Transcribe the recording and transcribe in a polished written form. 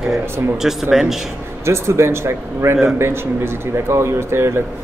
Some just to bench? Just to bench, like random benching, basically. Like, oh, you're there, like.